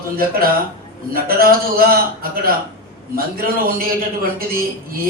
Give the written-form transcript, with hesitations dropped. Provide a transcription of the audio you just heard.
అక్కడ నటరాజుగా అక్కడ మందిరంలో ఉండేటటువంటిది.